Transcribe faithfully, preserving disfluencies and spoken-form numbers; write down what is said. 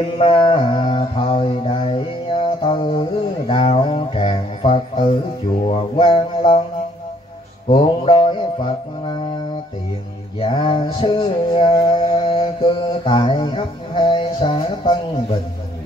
Thời đại tử đạo tràng Phật tử chùa Quang Long cùng đối Phật tiền giả sư cư tại ấp hai xã Tân Bình.